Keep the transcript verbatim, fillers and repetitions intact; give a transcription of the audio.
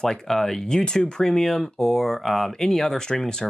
Like uh, YouTube Premium or um, any other streaming service.